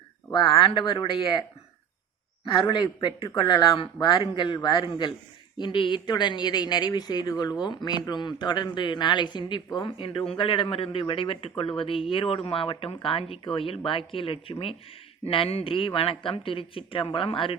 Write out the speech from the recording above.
ஆண்டவருடைய அருளை பெற்றுக்கொள்ளலாம். வாருங்கள் வாருங்கள். இன்று இத்துடன் இதை நிறைவு செய்து கொள்வோம். மீண்டும் தொடர்ந்து நாளை சிந்திப்போம். இன்று உங்களிடமிருந்து விடைபெற்றுக் கொள்வது ஈரோடு மாவட்டம் காஞ்சி கோயில் பாக்கியலட்சுமி. நன்றி, வணக்கம். திருச்சிற்றம்பலம்.